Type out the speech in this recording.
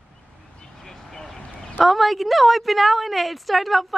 Oh my, no, I've been out in it. It started about